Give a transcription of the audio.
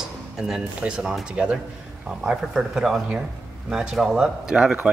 And then place it on together. I prefer to put it on here, match it all up. Do I have a question?